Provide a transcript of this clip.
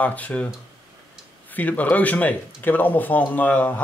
Viel het me reuze mee. Ik heb het allemaal van